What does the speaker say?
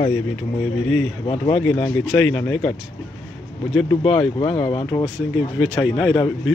Ebintu mwebiri, abantu bagendanga e China, naye kati bw'ojja e Dubai, kubanga abantu abasinga ebiva e China era.